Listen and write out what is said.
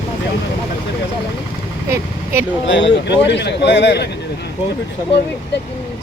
మా సైట్లు మాకు ఇప్పించాలని. కోవిడ్ దగ్గర నుంచి.